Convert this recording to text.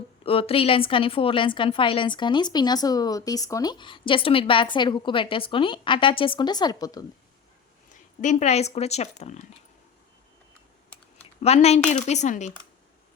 3 lines కానీ, 4 lines కానీ, 5 lines కానీ స్పిన్నర్స్ తీసుకొని జస్ట్ మీరు back side hook పెట్టేసుకొని అటాచ్ చేసుకుంటే సరిపోతుంది. దీని ప్రైస్ కూడా చెప్తానండి. 190 రూపీస్ అండి.